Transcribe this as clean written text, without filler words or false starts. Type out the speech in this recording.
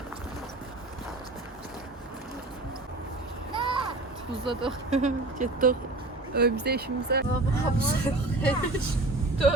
Buzladıq. Getdik öyümüzə, işimizə. Bu.